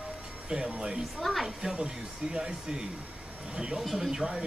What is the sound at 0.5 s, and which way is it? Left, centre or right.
Speech, centre.